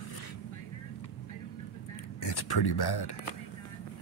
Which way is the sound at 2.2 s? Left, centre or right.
Left.